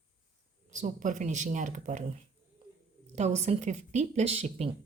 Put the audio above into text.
Super ஃபினிஷிங்காக இருக்குது பாருங்கள். 1050 plus shipping.